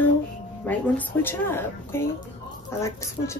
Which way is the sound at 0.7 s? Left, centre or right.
Centre.